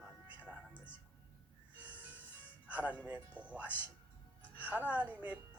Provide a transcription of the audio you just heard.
마음이 편안한 거죠. 하나님의 보호하심, 하나님의.